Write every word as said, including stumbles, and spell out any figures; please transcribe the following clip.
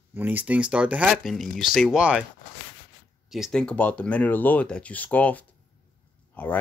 When these things start to happen and you say why, just think about the men of the Lord that you scoffed. All right.